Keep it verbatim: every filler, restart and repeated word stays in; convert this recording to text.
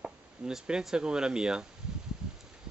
Un'esperienza come la mia.